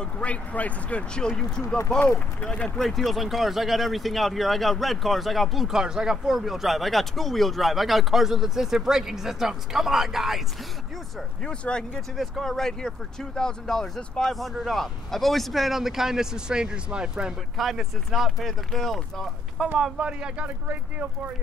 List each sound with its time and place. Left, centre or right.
0.0 s speech: centre
2.0 s speech: left
2.8 s speech: centre
11.4 s speech: centre
12.2 s speech: centre
17.6 s speech: centre
20.0 s speech: centre
20.4 s speech: right